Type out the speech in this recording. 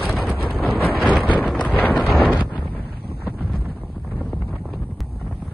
(no speech)